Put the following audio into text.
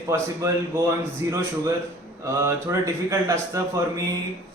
Possible, go on zero sugar. थोडं difficult असतं for me.